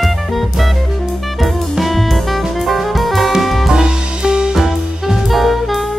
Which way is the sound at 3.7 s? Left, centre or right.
Right.